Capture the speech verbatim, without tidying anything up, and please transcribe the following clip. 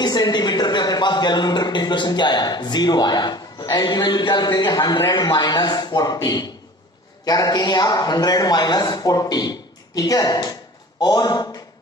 Centimetre पे अपने पास galvanometer पे डिफ्लेक्शन क्या आया, जीरो आया। तो एल की वैल्यू क्या रखेंगे, hundred minus forty. क्या रखेंगे आप, hundred minus forty, ठीक है। और।